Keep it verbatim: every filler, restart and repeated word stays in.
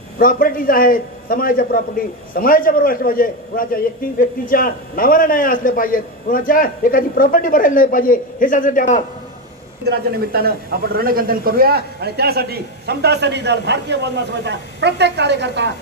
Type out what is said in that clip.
Properties आहेत, समाजाच्या property समाजाच्या बरोबर असल्या पाहिजे, कुणाच्या व्यक्ती व्यक्तीच्या नावाने नाही असल्या पाहिजेत, कुणाच्या एखादी प्रॉपर्टी भरायला नाही पाहिजे. हे त्यासाठी दिनाच्या निमित्तानं आपण रणकंदन करूया आणि त्यासाठी समता सैनिक दल, भारतीय बौद्ध समाजाचा प्रत्येक कार्यकर्ता.